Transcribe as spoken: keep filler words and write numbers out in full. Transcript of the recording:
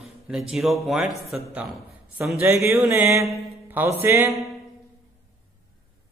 એટલે zero point સત્તાણું. સમજાઈ ગયું ને? ફાવશે?